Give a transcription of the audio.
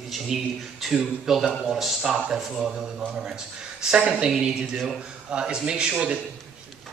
That you need to build that wall to stop that flow of illegal immigrants. Second thing you need to do is make sure that